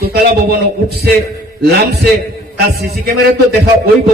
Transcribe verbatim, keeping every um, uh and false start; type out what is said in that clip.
দোতলা ভবন উঠছে, লামছে, তার সিসি ক্যামেরা তো দেখা ওইব।